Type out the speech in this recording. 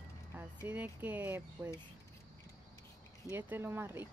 Así de que, pues, y este es lo más rico.